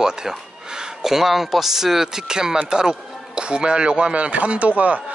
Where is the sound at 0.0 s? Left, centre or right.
Centre.